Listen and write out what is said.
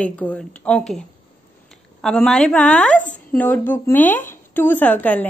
Good, okay. अब हमारे पास notebook में 2 सर्कल।